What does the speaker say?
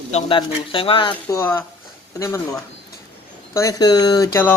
ลองดันดูแสดงว่าตัวนี้มันหลวม ตัวนี้คือจะลอง